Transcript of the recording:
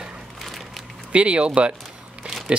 Video, but this